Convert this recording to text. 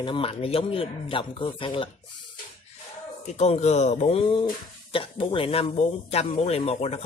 Nó mạnh, nó giống như động cơ phản lực. Cái con G4 405 400 401 nó.